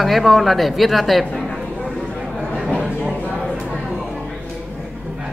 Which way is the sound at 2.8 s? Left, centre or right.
Right.